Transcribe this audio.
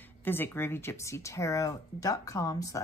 Visit groovygypsytarot.com/